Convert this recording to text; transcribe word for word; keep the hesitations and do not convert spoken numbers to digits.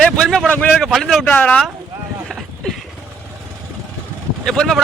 ஏய், பொறுமையா போடா, குயிலுக்கு பள்ளத்துல விட்டாதடா. ஏ, பொறுமையா போடா.